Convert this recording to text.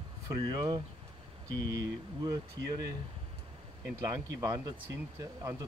Früher die Urtiere entlang gewandert sind an der